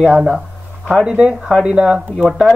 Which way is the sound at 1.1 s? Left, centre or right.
Centre.